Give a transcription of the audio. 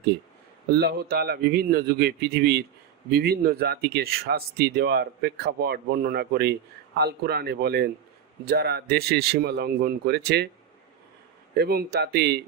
আল্লাহ তাআলা বিভিন্ন যুগে পৃথিবীর বিভিন্ন জাতিকে শাস্তি দেওয়ার প্রেক্ষাপট বর্ণনা করে আল কোরআনে বলেন, যারা দেশে সীমা লঙ্ঘন করেছে এবং তাতে